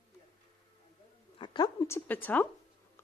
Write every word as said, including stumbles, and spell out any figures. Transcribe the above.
هكا نثبتها.